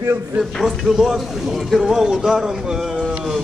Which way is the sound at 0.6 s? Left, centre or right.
Centre.